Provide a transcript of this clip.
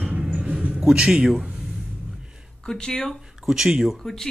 Cuchillo. Cuchillo. Cuchillo.